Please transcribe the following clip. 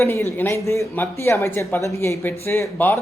கூட்டணியில் இணைந்து மத்திய அமைச்சர் பதவியை பெற்று பாரதிய.